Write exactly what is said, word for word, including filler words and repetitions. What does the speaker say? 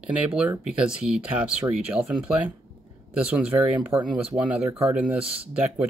Enabler because he taps for each elf in play. This one's very important with one other card in this deck, which